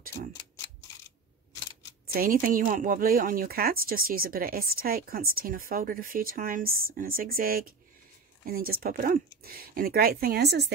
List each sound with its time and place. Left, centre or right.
2.1 s speech: right